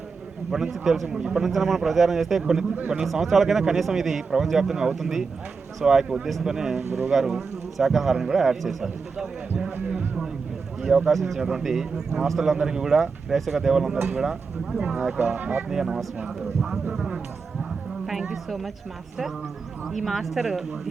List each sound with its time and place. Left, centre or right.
0.5 s a man's voice: centre
10.8 s a man's voice: centre
11.1 s speech: centre
11.3 s a man's voice: centre
15.4 s speech: right
15.7 s a man's voice: centre
17.6 s a sound: centre
18.4 s speech: centre
19.8 s speech: centre